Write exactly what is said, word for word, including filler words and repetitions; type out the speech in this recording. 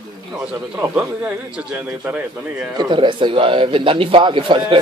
No, ma sarebbe troppo, perché qui c'è gente che ti arresta, mica. Che ti arresta? Vent'anni fa che fa?